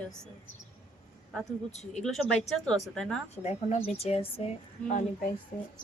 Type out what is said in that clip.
আছে পাথরকুচি, এগুলো সব বাচ্চা তো আছে, তাই না? এখনো বেঁচে আছে, পানি পাইছে।